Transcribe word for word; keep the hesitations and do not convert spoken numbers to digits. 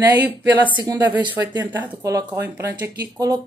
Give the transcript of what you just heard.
Né? E pela segunda vez foi tentado colocar o implante aqui, coloquei.